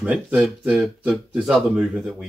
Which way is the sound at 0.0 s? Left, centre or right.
Centre.